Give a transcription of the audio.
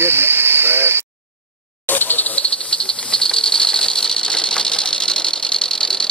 Getting it.